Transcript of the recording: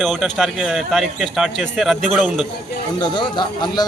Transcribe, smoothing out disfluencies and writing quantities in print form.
1వ తారీఖుకే స్టార్ట్ చేస్తే రద్దీ కూడా ఉండదు. ఉండదు. అందులో.